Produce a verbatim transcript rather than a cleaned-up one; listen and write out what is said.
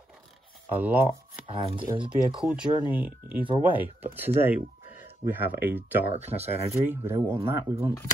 a lot, and it would be a cool journey either way. But today we have a darkness energy. We don't want that. We want